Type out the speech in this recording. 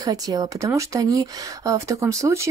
Хотела, потому что они в таком случае.